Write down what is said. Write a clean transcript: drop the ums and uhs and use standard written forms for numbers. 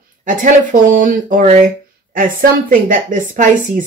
A telephone or something that this Pisces.